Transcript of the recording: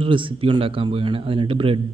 Recipe ഉണ്ടാക്കാൻ പോവുകയാണ്. അതിനായിട്ട് ബ്രെഡ്.